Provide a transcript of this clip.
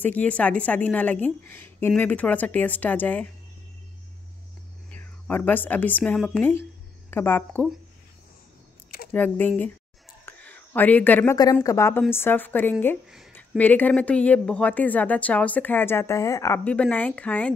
कि ये सादी सादी ना लगे, इनमें भी थोड़ा सा टेस्ट आ जाए। और बस अब इसमें हम अपने कबाब को रख देंगे और ये गर्मा गर्म कबाब हम सर्व करेंगे। मेरे घर में तो ये बहुत ही ज़्यादा चाव से खाया जाता है। आप भी बनाएं, खाएं।